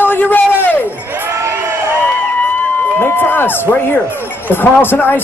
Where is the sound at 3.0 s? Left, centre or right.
Left.